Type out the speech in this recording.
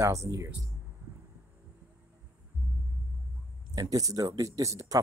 Thousand years. And this is the prophecy.